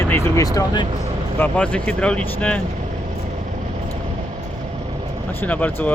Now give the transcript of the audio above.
Jednej i z drugiej strony. Dwa włazy hydrauliczne. Maszyna bardzo